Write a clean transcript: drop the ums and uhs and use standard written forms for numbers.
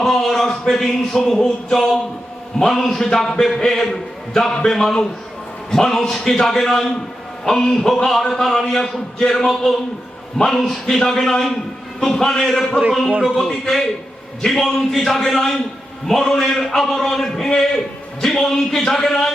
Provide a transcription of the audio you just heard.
আবার আসবে দিন সমূহ উজ্জ্বল, মানুষ জাগবে ফের, জাগবে মানুষ। মানুষ কি জাগে নাই অন্ধকার তারানিয়া সূর্যের মতন? মানুষ কি জাগে নাই তুফানের প্রচন্ড গতিতে? জীবন কি জাগে নাই মরণের আবরণ ভেঙে? জীবন কি জাগে নাই?